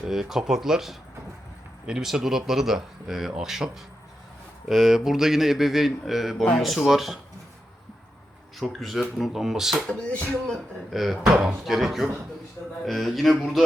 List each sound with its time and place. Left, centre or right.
0.0 s speech: centre
4.7 s speech: centre
8.5 s speech: centre
9.8 s speech: centre
10.9 s speech: centre
11.3 s speech: centre
11.6 s speech: centre